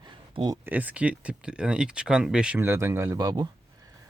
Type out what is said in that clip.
Bu eski tip, yani ilk çıkan 520'lerden galiba bu.